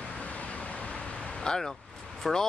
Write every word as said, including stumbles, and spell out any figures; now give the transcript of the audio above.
I don't know. For an all